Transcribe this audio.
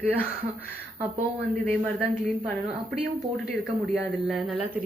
அப்போவும் வந்து இதே மாதிரி தான் க்ளீன் பண்ணணும். அப்படியும் போட்டுட்டு இருக்க முடியாதுல்ல, நல்லா தெரியும்.